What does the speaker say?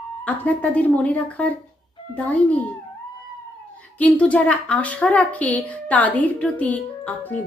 আপনার তাদের মনে রাখার দায় নেই, কিন্তু যারা আশা রাখে তাদের প্রতি আপনি।